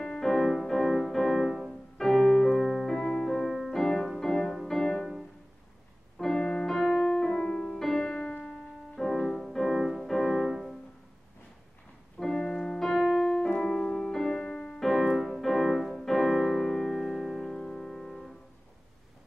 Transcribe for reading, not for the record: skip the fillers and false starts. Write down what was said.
(no speech)